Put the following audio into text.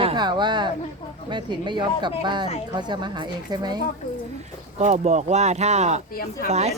ค่ะว่า แม่ถิ่นไม่ยอมกลับบ้านเขาจะมาหาเองใช่ไหม ก็บอกว่าถ้าฟ้า